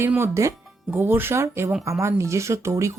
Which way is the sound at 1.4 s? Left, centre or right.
Right.